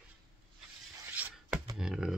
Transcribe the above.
And